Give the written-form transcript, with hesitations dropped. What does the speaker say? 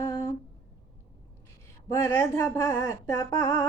వరద భక్త.